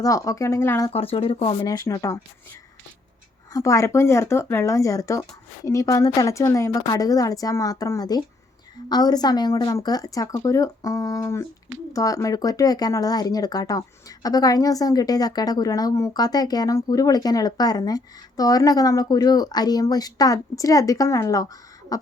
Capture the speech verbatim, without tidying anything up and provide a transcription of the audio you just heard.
ഒക്കെ ഉണ്ടെങ്കിലാണ് കുറച്ചുകൂടി ഒരു കോമ്പിനേഷൻ കേട്ടോ. അപ്പോൾ അരപ്പും ചേർത്തു, വെള്ളവും ചേർത്തു. ഇനിയിപ്പോൾ അതൊന്ന് തിളച്ച് വന്നു കഴിയുമ്പോൾ കടുക് താളിച്ചാൽ മാത്രം മതി. ആ ഒരു സമയം കൊണ്ട് നമുക്ക് ചക്കക്കുരു മെഴുക്കുവരട്ടി വെക്കാനുള്ളത് അരിഞ്ഞെടുക്കാം കേട്ടോ. അപ്പോൾ കഴിഞ്ഞ ദിവസം കിട്ടിയ ചക്കയുടെ കുരുവാണ്. അത് മൂക്കാത്ത ചക്കയാണ്, കുരു പൊളിക്കാൻ എളുപ്പമായിരുന്നു. തോരനൊക്കെ നമ്മൾ കുരു അരിയുമ്പോൾ ഇഷ്ടം ഇച്ചിരി അധികം വേണമല്ലോ.